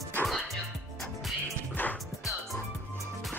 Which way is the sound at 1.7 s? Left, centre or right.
Left.